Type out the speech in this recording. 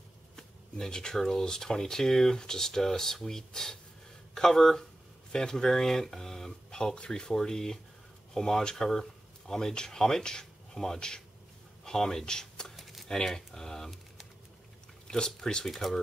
Ninja Turtles 22, just a sweet cover, Phantom variant, Hulk 340, homage cover, homage. Anyway, just pretty sweet cover.